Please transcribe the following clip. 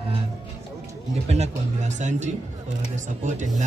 Ningependa kuambia asanti for the support and love.